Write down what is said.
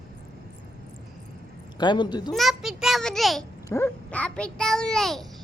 काय म्हणतोय तू? ना पितावले. हं? ना पितावले.